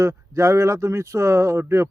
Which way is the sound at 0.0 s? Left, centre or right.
Right.